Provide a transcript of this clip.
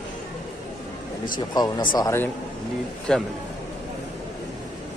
يعني تيبقاو هنا ساهرين الليل كامل.